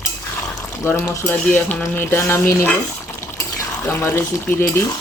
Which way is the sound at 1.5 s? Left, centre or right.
Left.